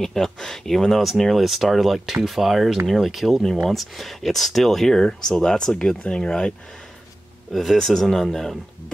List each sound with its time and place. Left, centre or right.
0.0 s speech: centre
7.5 s speech: centre